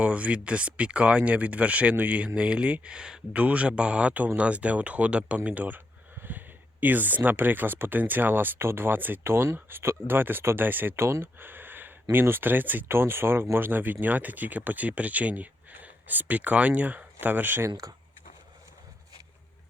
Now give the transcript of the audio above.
Від спікання, від вершинної гнилі дуже багато в нас йде відходу помідор. Із, наприклад, з потенціала 120 тонн, 100, давайте 110 тонн, мінус 30 тонн, 40 можна відняти тільки по цій причині. Спікання та вершинка.